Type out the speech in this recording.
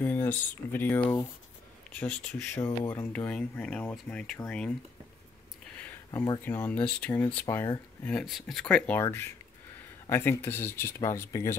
Doing this video just to show what I'm doing right now with my terrain. I'm working on this Tyranid Spire, and it's quite large. I think this is just about as big as